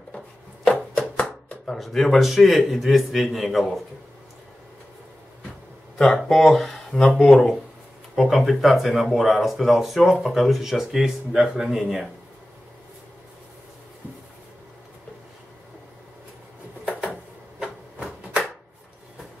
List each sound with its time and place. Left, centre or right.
0.7 s a sound: centre
1.7 s a man's voice: centre
6.2 s a man's voice: centre